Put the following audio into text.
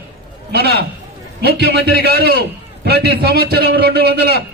మన ముఖ్యమంత్రి గారు ప్రతి సంవత్సరం 200.